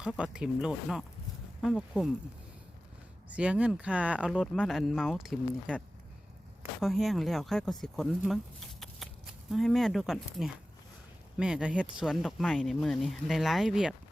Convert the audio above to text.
เขาก็ถิ่มโลดเนาะ มันบ่คุ้ม เสียเงินค่าเอารถมาอันเหมาถิ่มนี่ก็ พอแห้งแล้วใครก็สิขนมั้ง เอาให้แม่ดูก่อนเนี่ย แม่ก็เฮ็ดสวนดอกไม้นี่มื้อนี้ได้หลายเวียก